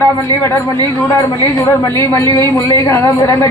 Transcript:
மல்லி, வடர் மல்லி, சூடார் மல்லி, சுடர் மல்லி, மல்லிகை, முல்லை, கனகம்.